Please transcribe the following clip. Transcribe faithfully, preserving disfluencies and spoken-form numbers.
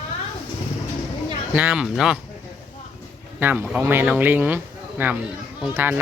น้ำเนาะ น้ำของแม่น้องลิงน้ำของท่าน